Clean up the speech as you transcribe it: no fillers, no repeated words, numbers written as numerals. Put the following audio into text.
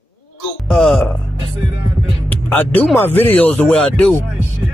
Go. I do my videos the way I do.